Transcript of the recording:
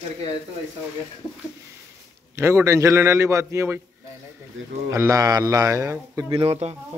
करके आए तो ऐसा हो गया। नहीं, कोई टेंशन लेने वाली बात नहीं है भाई। देखो। अल्लाह अल्लाह है, कुछ भी नहीं होता।